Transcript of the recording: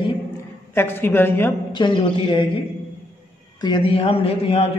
X की value अब change होती रहेगी। तो यदि हम लें तो यहाँ जो।